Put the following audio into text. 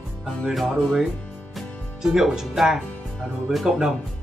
người đó đối với thương hiệu của chúng ta và đối với cộng đồng.